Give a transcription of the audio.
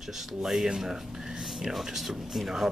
Just lay in the, you know, just, you know how